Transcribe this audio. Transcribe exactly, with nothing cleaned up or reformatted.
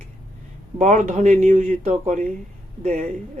বর্ধনে নিয়োজিত করে দেয়।